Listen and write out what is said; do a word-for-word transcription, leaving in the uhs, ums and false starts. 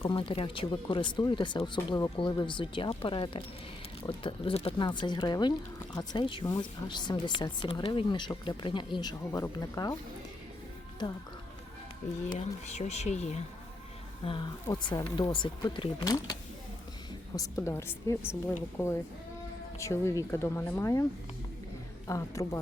Коментарях, чи ви користуєтеся, особливо коли ви взуття перете. От за п'ятнадцять гривень, а цей чомусь аж сімдесят сім гривень мішок для прання іншого виробника. Так, є, що ще є? А, оце досить потрібно в господарстві, особливо коли чоловіка вдома немає, а труба.